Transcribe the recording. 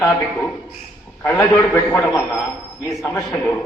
Topic కళ్ళజోడు పెట్టుకోవడం వల్ల ఈ సమస్యలు.